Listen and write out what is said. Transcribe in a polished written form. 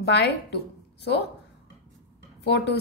by 2. So 4 2